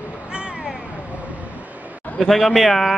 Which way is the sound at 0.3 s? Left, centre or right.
Right.